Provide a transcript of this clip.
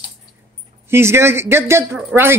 He's gonna get Rocky.